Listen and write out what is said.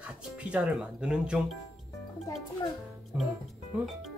같이 피자를 만드는 중. 거기 하지 마. 응. 응?